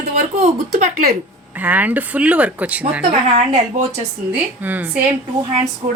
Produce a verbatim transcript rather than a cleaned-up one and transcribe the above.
వరకు గుర్తు పెట్టలేరు. Hand full work వచ్చింది. మొత్తం హ్యాండ్ ఎల్బో వచ్చేస్తుంది. Same two hands కూడా.